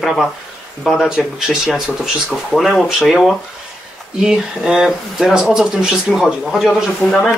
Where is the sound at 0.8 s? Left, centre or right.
Centre.